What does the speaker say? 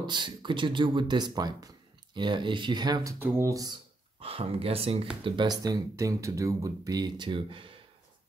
What could you do with this pipe? Yeah, if you have the tools, I'm guessing the best thing to do would be to